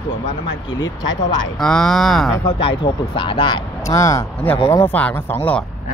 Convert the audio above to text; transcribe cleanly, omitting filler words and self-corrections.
ส่วนว่าน้ำมันกี่ลิตรใช้เท่าไหร่ ไม่เข้าใจโทรปรึกษาได้ อันเนี้ยผมเอามาฝากนะ2 หลอด